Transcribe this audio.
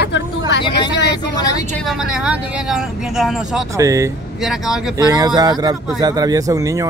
Las tortugas. Imagínate como la bicha iba manejando y viendo a nosotros. Sí. Y era cabal que Y en esa se atraviesa un niño.